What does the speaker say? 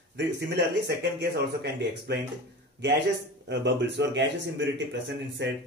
Similarly, second case also can be explained. Gaseous bubbles or gaseous impurity present inside.